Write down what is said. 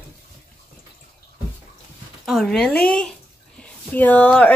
Oh, really? You're